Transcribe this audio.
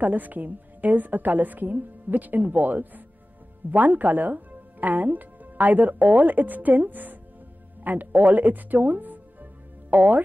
Color scheme is a color scheme which involves one color and either all its tints and all its tones, or